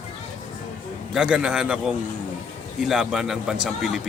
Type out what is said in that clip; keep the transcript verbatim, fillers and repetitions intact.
Gaganahan akong ilaban ang bansang Pilipinas.